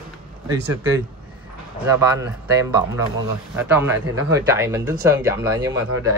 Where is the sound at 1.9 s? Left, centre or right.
Centre.